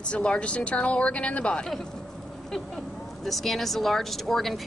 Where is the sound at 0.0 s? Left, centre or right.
Centre.